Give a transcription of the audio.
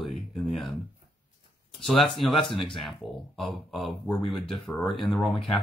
In the end. So that's, you know, that's an example of where we would differ. Or in the Roman Catholic